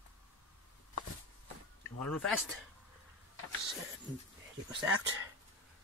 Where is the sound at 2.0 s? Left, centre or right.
Centre.